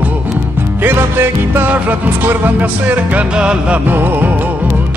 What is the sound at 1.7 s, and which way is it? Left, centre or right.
Music, right.